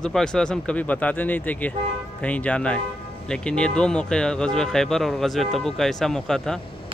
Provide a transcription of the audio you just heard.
हुज़ूर पाक सल्लल्लाहु अलैहि वसल्लम कभी बताते नहीं थे कि कहीं जाना है, लेकिन ये दो मौके, ग़ज़वा खैबर और ग़ज़वा तबूक का ऐसा मौका था।